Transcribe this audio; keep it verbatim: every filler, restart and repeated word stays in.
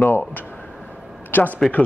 Not just because.